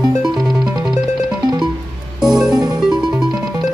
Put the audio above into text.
(no speech)